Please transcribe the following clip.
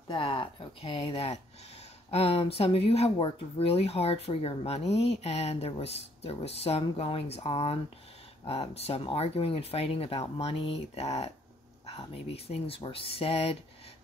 That, okay, that some of you have worked really hard for your money, and there was some goings on, some arguing and fighting about money, that maybe things were said.